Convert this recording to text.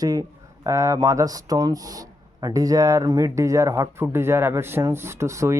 Mother's tones, desire, meat desire, hot food desire, aversions to sweet.